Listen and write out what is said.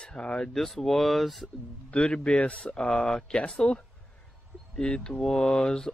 This was Durbės castle. It was